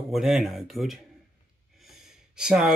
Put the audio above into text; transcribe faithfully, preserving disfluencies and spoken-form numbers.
Well, they're no good. So.